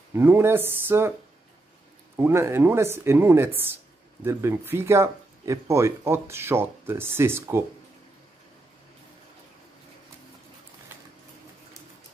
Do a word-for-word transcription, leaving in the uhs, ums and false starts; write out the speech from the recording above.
Nunes, un, Nunes e Nunez del Benfica e poi Hot Shot Sesko.